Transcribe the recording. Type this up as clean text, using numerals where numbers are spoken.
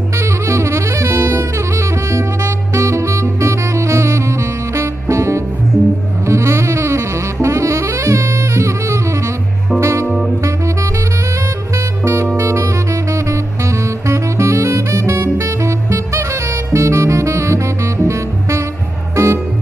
(no speech)